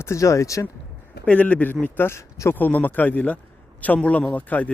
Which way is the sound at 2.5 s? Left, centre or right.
Left.